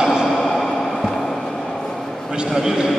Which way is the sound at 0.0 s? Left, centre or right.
Centre.